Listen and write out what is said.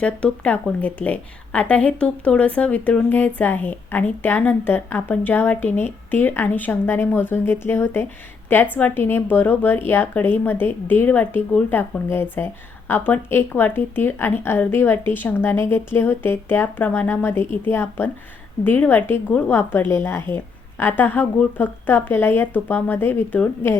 तूप टाकून घेतले. आता हे तूप थोडंसं वितळून घ्यायचं आहे आणि त्यानंतर आपण ज्या वाटीने तीळ आणि शेंगदाणे मोजून घेतले होते त्याच वाटीने बरोबर या कढईमध्ये 1.5 वाटी गूळ टाकून घ्यायचा आहे. आपण 1 वाटी तीळ आणि अर्धी वाटी शेंगदाणे घेतले होते, त्या प्रमाणामध्ये इथे आपण 1.5 वाटी गूळ वापरलेला आहे. आता हा गूळ फक्त आपल्याला या तुपामध्ये वितळून घ्यायचा.